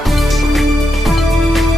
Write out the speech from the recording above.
(no speech)